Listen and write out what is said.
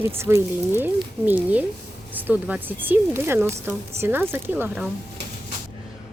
Від своєї лінії міні 127,90, ціна за кілограм.